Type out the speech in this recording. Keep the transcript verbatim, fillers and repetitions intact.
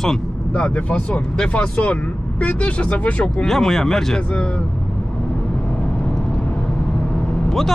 Da, de fason. De fason. Păi de așa să văd și eu cum. Ia mă, ia, merge. Bă, da.